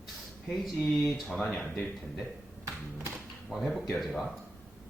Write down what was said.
페이지 전환이 안 될 텐데. 한번 해볼게요, 제가.